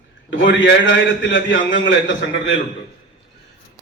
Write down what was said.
ഇപ്പോൾ ഒരു 7000-ത്തിലധികം അംഗങ്ങൾ എന്റെ സംഘടനയിലുണ്ട്.